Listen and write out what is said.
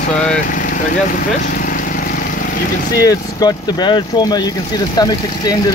So here's the fish. You can see it's got the barotrauma. You can see the stomach's extended.